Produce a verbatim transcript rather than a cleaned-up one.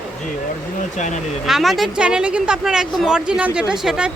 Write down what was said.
জি, original China linen. আমাদের চ্যানেলে কিন্তু আপনারা একদম অরিজিনাল যেটা সেটাই।